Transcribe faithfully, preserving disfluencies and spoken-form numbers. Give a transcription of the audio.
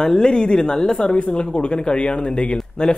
നല്ല രീതിയിൽ നല്ല സർവീസ് നിങ്ങൾക്ക് കൊടുക്കാൻ കഴിയുകയാണെന്നുണ്ടെങ്കിൽ നല്ല.